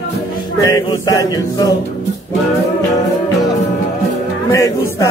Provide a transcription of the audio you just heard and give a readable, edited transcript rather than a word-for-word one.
Me gusta Yuso. Me gusta.